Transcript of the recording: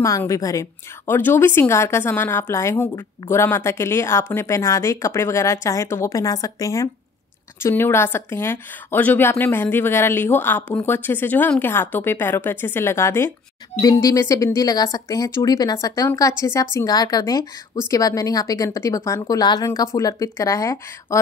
मांग भी भरें। और जो भी श्रृंगार का सामान आप लाए हों गौरा माता के लिए, आप उन्हें पहना दें। कपड़े वगैरह चाहे तो वो पहना सकते हैं, चुन्नी उड़ा सकते हैं। और जो भी आपने मेहंदी वगैरह ली हो आप उनको अच्छे से जो है उनके हाथों पे पैरों पे अच्छे से लगा दें। बिंदी में से बिंदी लगा सकते हैं, चूड़ी पहना सकते हैं, उनका अच्छे से आप श्रृंगार कर दें। उसके बाद मैंने यहाँ पे गणपति भगवान को लाल रंग का फूल अर्पित करा है। और